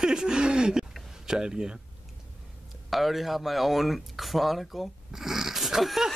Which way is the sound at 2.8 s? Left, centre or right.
Centre.